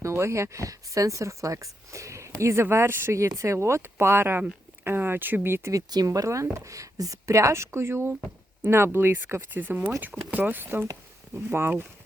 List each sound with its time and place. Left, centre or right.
0.0 s speech: right
5.7 s speech: right
6.1 s speech: right